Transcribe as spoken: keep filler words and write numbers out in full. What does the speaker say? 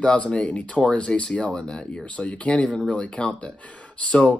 thousand eight, and he tore his A C L in that year. So you can't even really count that. So